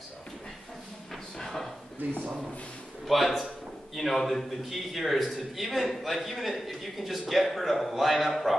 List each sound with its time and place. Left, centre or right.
1.4 s a sound: centre
2.0 s speech: right
3.1 s a man's voice: centre